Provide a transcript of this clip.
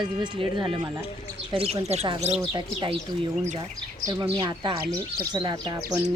दिवस लेट झालं मला, तरी पण त्याचा आग्रह होता की ताई तू येऊन जा. तर मग मी आता आले. तर चला आता आपण.